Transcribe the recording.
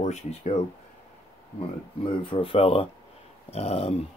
Swarovski scope. I'm going to move for a fella.